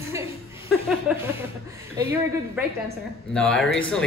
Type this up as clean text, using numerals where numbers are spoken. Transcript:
You're a good breakdancer. No, I recently